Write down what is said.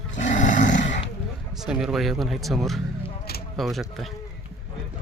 समीर भैया पण आहेत समोर, पाहू शकताय.